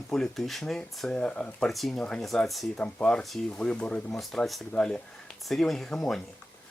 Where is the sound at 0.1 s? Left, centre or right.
Centre.